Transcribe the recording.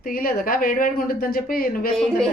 తీయలేదుగా, వేడి వేడిగా ఉండిద్దని చెప్పి నువ్వే.